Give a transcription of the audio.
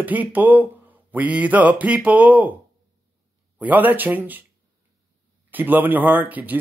People, we the people. We are that change. Keep loving your heart. Keep Jesus.